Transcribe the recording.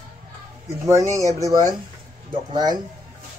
Good morning, everyone. Docman.